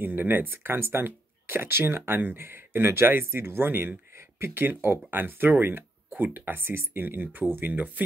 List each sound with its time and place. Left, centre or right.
0.0 s speech: right